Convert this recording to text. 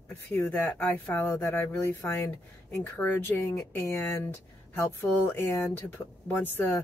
A few that I follow that I really find encouraging and helpful, and to put, once the